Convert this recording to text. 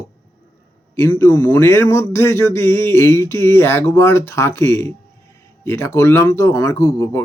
কিন্তু মনের মধ্যে যদি এইটি একবার থাকে, যেটা করলাম তো আমার খুব।